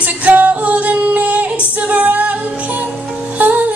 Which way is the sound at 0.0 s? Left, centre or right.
Right.